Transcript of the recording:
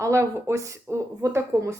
Але ось в такому.